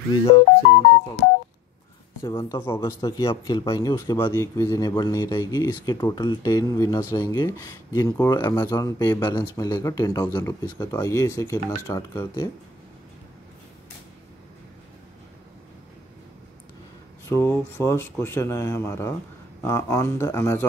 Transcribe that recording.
Quiz आप 7 of अगस्त तक ही आप खेल पाएंगे, उसके बाद ये क्विज़ इनेबल नहीं रहेगी। इसके टोटल 10 विनर्स रहेंगे जिनको अमेज़ॉन पे बैलेंस मिलेगा 10,000 रुपीज़ का। तो आइए इसे खेलना स्टार्ट करते हैं। So first question है हमारा, on the Amazon.